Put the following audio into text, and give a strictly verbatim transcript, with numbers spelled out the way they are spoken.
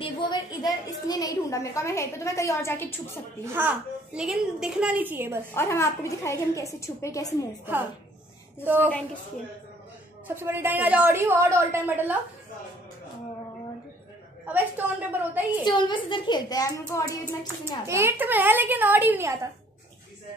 वो अगर इधर इसने नहीं ढूंढा मेरे को, मैं है पे तो मैं कहीं और जाके छुप सकती हूँ। हाँ, लेकिन दिखना नहीं चाहिए बस। और हम आपको भी दिखाएंगे हम कैसे छुपे, कैसे मूव करें। हाँ। तो डाइन किसकी है? सबसे बड़ी डाइन आ जाओ, Audi odd all time battle. और अबे स्टोन पेपर होता है ये। स्टोन पे इधर खेलते हैं, मेरे को ऑडियो इतना अच्छे से नहीं आता। एट्थ में है लेकिन ऑडी नहीं आता।